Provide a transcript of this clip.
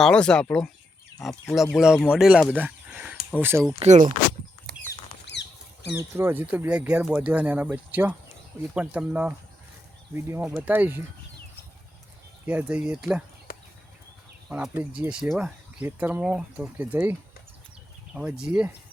કાળો છે આપણો. આ પૂળા બુળા મોડેલા બધા હવે છે ઉકેળો. તો મિત્રો, હજી તો બે ઘેર બોધ્યો અને એના બચ્ચો એ પણ તમને વિડીયોમાં બતાવીશું ઘેર જઈએ એટલે. પણ આપણે જઈએ સેવા ખેતરમાં તો કે જઈ હવે જઈએ.